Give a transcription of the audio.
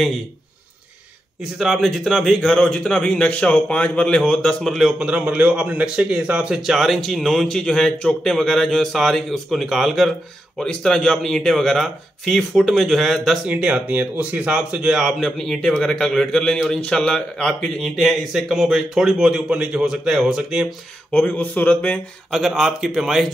लगेंगी। इसी तरह आपने जितना भी घर हो, जितना भी नक्शा हो, 5 मरले हो, 10 मरले हो, 15 मरले हो, आपने नक्शे के हिसाब से 4 इंची 9 इंची जो है चौकटें वगैरह जो है सारी उसको निकाल कर और इस तरह जो आपनी ईंटें वगैरह फी फुट में जो है 10 ईंटें आती हैं, तो उस हिसाब से जो है आपने अपनी ईंटें वगैरह कैलकुलेट कर लेनी। और इंशाल्लाह आपकी जो ईंटें हैं इससे कम बेश थोड़ी बहुत ही ऊपर नीचे हो सकता है, हो सकती हैं, वो भी उस सूरत में अगर आपकी पैमाइश।